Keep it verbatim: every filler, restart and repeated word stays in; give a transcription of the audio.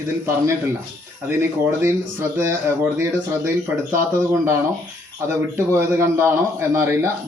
ഇതിൽ പറഞ്ഞിട്ടില്ല. അതിനി കോടതിയിൽ ശ്രദ്ധ കോടതിയുടെ ശ്രദ്ധയിൽപ്പെടുത്താത്തത് കൊണ്ടാണോ അതോ വിട്ടുപോയത് കൊണ്ടാണോ എന്നറിയില്ല.